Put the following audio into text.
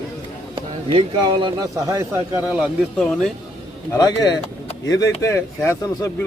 ఏం కావాలన్నా సహాయ సహకారాలు అందిస్తామని, అలాగే ఏదైతే శాసనసభ్యులు.